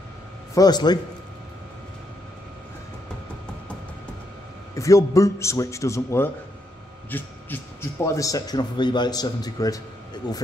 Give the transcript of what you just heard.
Firstly, if your boot switch doesn't work, just buy this section off of eBay at 70 quid. It will fix.